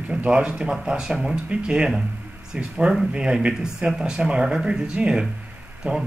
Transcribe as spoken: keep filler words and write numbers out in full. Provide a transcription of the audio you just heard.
Porque o Doge tem uma taxa muito pequena. Se for vir aí B T C, a taxa é maior, vai perder dinheiro. Então,